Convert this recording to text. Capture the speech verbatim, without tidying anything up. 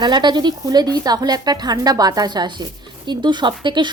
জানালাটা যদি খুলে দিই তাহলে একটা ঠান্ডা বাতাস আসে, কিন্তু সবথেকে।